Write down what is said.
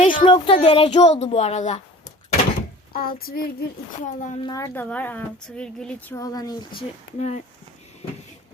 5 nokta derece oldu bu arada. 6,2 olanlar da var. 6,2 olan ilçeler.